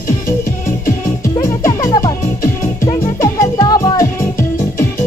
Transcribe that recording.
Single, single, double. Single, single, double.